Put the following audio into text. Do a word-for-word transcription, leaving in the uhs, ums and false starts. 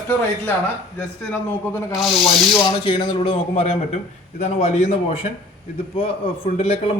Left റൈറ്റിലാണ്. Just ഇതിനകത്ത് നോക്കുമ്പോൾ തന്നെ കാണാം, അത് വലിയുവാണ് ചെയ്യണമെന്നുള്ളത് നോക്കുമ്പോൾ അറിയാൻ പറ്റും. ഇതാണ് വലിയുന്ന പോർഷൻ. ഇതിപ്പോൾ ഫ്രണ്ടിലേക്കുള്ള.